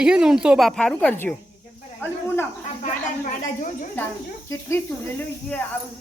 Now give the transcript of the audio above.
ઊણ તો બાપ, સારું કરજો. અલી હું ના પાડા જો જો જો. કેટલી ચૂલેલો એ.